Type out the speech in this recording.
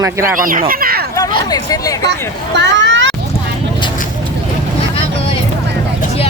นักกีฬาก่อนพี่น้อง ป้า